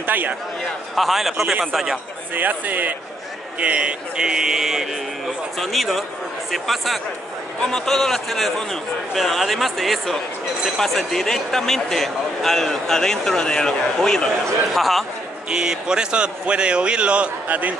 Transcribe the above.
Pantalla. Ajá, en la propia pantalla. Se hace que el sonido se pasa como todos los teléfonos, pero además de eso, se pasa directamente adentro del oído. Ajá. Y por eso puede oírlo adentro.